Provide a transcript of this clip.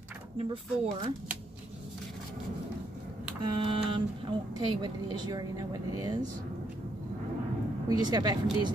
Number 4. I won't tell you what it is. You already know what it is. We just got back from Disney.